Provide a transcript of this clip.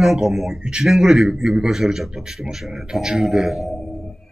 なんかもう1年ぐらいで呼び返されちゃったって言ってましたよね、途中で。